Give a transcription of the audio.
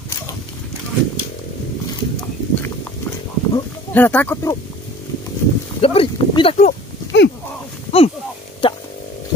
Natatakot bro. Labri, tidak bro. Cak.